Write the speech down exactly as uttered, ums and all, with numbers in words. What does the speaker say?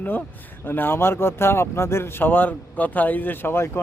মানে আমার কথা, আপনাদের সবার কথা, এই যে সবাই।